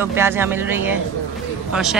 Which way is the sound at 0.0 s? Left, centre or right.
Centre.